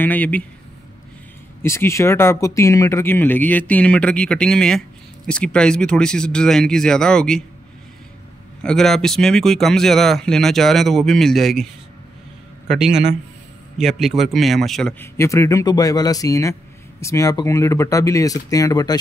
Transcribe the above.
है ना ये भी। इसकी शर्ट आपको 3 मीटर की मिलेगी, ये 3 मीटर की कटिंग में है। इसकी प्राइस भी थोड़ी सी डिज़ाइन की ज़्यादा होगी। अगर आप इसमें भी कोई कम ज़्यादा लेना चाह रहे हैं तो वो भी मिल जाएगी। कटिंग है ना, ये एप्लिक वर्क में है माशाल्लाह। ये freedom to bye वाला सीन है। इसमें आप ओनली दुपट्टा भी ले सकते हैं, दुपट्टा।